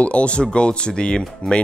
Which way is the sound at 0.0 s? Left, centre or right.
Left.